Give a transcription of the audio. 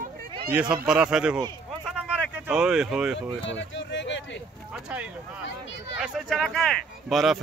ये सब बर्फ है देखो। कौन सा नंबर है? ओए होए होए होए। अच्छा, ऐसे चला का है? बर्फ।